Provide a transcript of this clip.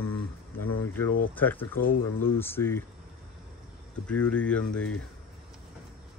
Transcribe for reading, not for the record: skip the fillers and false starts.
I don't want to get all technical and lose the beauty and the